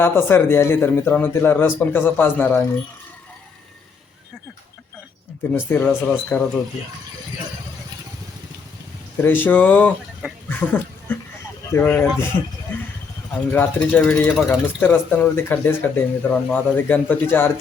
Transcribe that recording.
आता सर्दी आली तर मित्रांनो, तिला रस पण कसं पाजणार आम्ही? ती नुसती रस रस करत होती. त्रेशो, ते बघा ती. आणि रात्रीच्या वेळी हे बघा, नुसते रस्त्यांवरती खड्डेच खड्डे आहे मित्रांनो. आता ते गणपतीच्या आरती.